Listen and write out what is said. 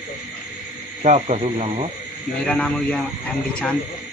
क्या आपका शुभ नाम हुआ? मेरा नाम हो गया MD चांद।